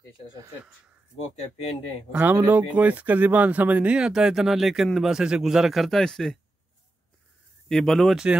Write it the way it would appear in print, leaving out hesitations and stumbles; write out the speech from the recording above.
हम लोग को इसका ज़बान समझ नहीं आता इतना, लेकिन बस ऐसे गुजारा करता है इससे। ये बलोच है।